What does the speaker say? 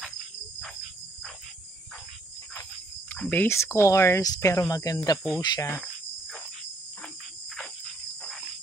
Base course, pero maganda po siya.